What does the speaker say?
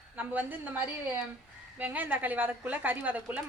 நம்ம வந்து இந்த மாதிரி வெங்காயம் தக்காளி வதக்குள்ள கறி வதக்குள்ள.